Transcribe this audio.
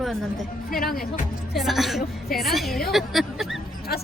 였는데. 세랑에서? 세랑해요? 세랑해요?